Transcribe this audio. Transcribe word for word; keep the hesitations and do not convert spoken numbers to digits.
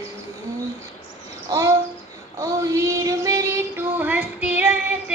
ओ ओ हीर मेरी तू हंसती रहे।